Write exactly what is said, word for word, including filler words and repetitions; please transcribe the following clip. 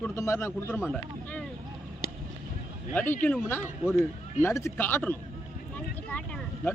கொடுத்த மாதிரி நான் கொடுத்துட மாட்டேன். நடிக்கணும்னா ஒரு நடிச்சு காட்டணும். நடிச்சு காட்டணும்.